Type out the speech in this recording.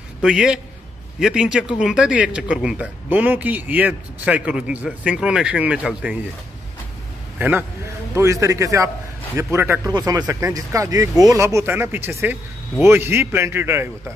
तो ये 3 चक्कर घूमता है तो ये एक चक्कर घूमता है, दोनों की ये साइकिल सिंक्रोनाइजेशन में चलते हैं ये, है ना। तो इस तरीके से आप ये पूरे ट्रैक्टर को समझ सकते हैं। जिसका ये गोल हब होता है ना पीछे से, वो ही प्लानेटरी ड्राइव होता है।